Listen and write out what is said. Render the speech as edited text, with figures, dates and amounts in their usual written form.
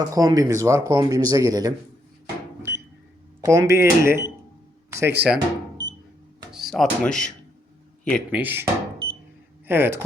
Kombimiz var. Kombimize gelelim. Kombi 50, 80, 60, 70. Evet.